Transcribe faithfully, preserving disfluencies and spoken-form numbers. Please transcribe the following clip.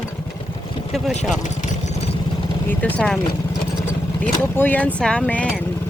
Dito po siya. Dito sa amin. Dito po yan sa amin.